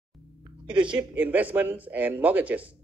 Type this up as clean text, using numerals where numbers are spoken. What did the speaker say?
Leadership Investments and Mortgages.